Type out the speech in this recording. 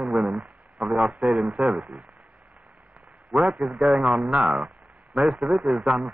And women of the Australian services. Work is going on now. Most of it is done.